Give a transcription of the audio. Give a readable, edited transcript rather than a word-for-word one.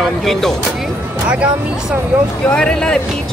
Honguito. I got me some. Yo agarré la de peach.